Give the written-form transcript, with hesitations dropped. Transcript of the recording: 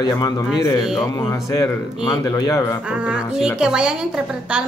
Llamando, mire, lo vamos a hacer, mándelo ya, ¿verdad? Porque no es así la cosa. Y que vayan a interpretar.